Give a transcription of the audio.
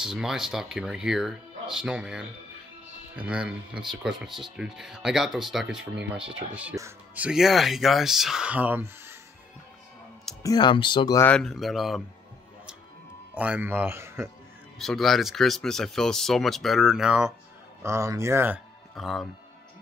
This is my stocking right here, snowman. And then that's of course my sister. I got those stockings for me and my sister this year. So yeah, you guys, yeah, I'm so glad that I'm so glad it's Christmas. I feel so much better now. Yeah.